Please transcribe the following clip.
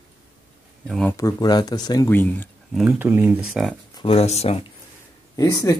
É uma purpurata sanguínea. Muito linda essa floração. Esse daqui.